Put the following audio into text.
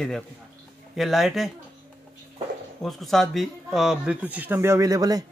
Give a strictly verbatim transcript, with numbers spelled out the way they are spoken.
ये देखो, ये लाइट है, उसके साथ भी ब्लूटूथ सिस्टम भी अवेलेबल है।